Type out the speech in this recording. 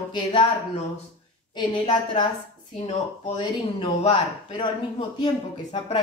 Quedarnos en el atrás, sino poder innovar, pero al mismo tiempo que esa